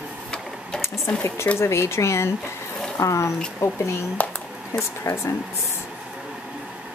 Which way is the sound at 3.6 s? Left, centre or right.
Left.